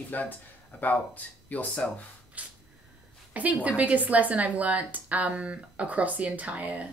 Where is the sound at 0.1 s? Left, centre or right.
Left.